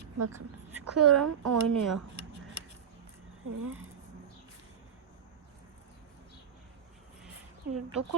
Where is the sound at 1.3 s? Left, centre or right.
Right.